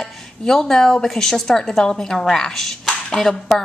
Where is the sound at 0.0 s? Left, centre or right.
Centre.